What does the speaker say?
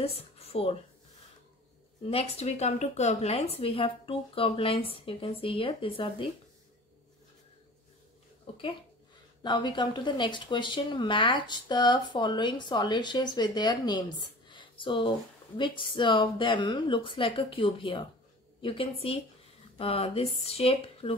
Is 4. Next we come to curved lines. We have two curved lines. You can see here. These are the, okay. Now we come to the next question. Match the following solid shapes with their names. So which of them looks like a cube here? You can see this shape looks